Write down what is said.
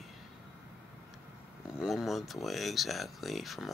1 month away exactly from